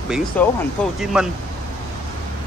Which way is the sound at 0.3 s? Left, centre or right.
Centre.